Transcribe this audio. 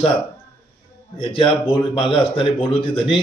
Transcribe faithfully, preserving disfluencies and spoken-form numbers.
सात याच्या बोल मागं असणारे बोलवते धनी.